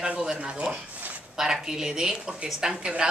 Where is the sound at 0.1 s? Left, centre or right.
Centre.